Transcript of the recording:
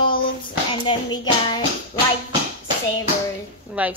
And then we got lifesavers.